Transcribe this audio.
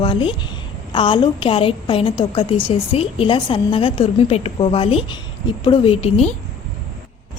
ఆలు, క్యారెట్ పైన తొక్క తీసేసి ఇలా సన్నగా తురిమి పెట్టుకోవాలి. ఇప్పుడు వీటిని.